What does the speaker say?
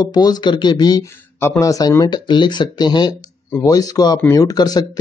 Pause करके भी अपना असाइनमेंट लिख सकते हैं। वॉइस को आप म्यूट कर सकते।